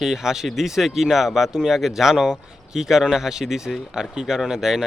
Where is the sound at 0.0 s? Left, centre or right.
Centre.